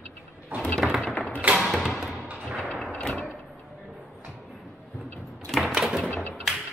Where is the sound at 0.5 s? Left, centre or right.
Right.